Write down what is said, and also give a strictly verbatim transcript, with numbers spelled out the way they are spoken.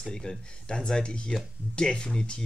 Regeln, dann seid ihr hier definitiv.